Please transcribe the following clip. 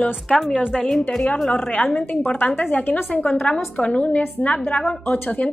Los cambios del interior, los realmente importantes, y aquí nos encontramos con un Snapdragon 800.